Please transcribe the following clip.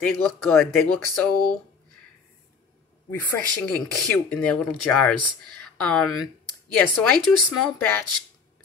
They look good. They look so refreshing and cute in their little jars. Yeah, so I do small batch.